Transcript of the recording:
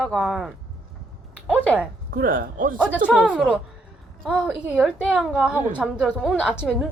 어제 그래. 어제 어제 진짜 처음으로 아, 이게 열대야인가 하고 잠들어서 오늘 아침에 눈.